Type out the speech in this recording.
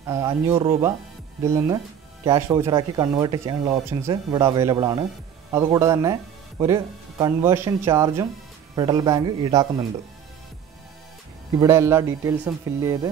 500 രൂപ ഇതിൽ നിന്ന് ക്യാഷ് വൗച്ചറാക്കി കൺവേർട്ട് ചെയ്യാനുള്ള ഓപ്ഷൻസ് ഇവിടെ അവൈലബിൾ ആണ്. അതുകൂടാതെ തന്നെ ഒരു കൺവേർഷൻ ചാർജും ഫെഡറൽ ബാങ്ക് ഈടാക്കുന്നുണ്ട്. ഇവിടെ എല്ലാ ഡീറ്റെയിൽസും ഫില്ല് ചെയ്ത്.